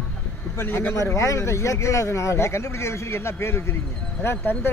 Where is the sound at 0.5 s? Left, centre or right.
Left.